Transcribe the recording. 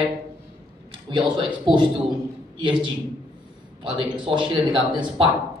We are also exposed to ESG, or the social and the governance part.